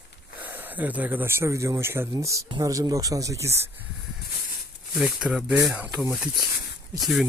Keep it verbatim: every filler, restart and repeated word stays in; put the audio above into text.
Evet arkadaşlar, videoma hoş geldiniz. Aracım doksan sekiz Vectra B otomatik iki bin.